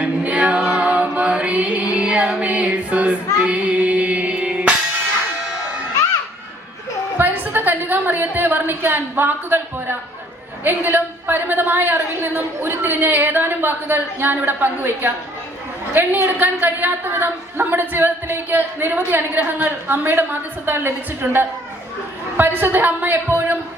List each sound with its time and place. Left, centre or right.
0.0 s music: right
7.2 s a sound: right
10.6 s a woman's voice: right